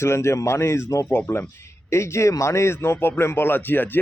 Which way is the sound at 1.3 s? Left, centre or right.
Left.